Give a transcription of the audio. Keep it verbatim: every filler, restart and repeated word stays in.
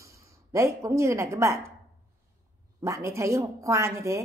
Đấy, cũng như là cái bạn bạn ấy thấy Khoa như thế.